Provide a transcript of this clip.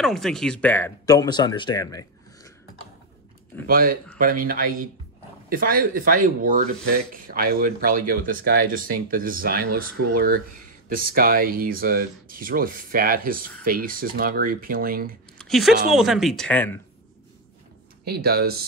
Don't think he's bad. Don't misunderstand me. But I mean, if I were to pick, I would probably go with this guy. I just think the design looks cooler. This guy, he's really fat. His face is not very appealing. He fits well with MP10. He does.